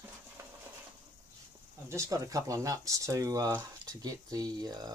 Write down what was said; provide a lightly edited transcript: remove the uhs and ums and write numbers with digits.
I've just got a couple of nuts to get the